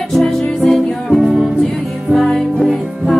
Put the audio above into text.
Treasures in your hold do you find with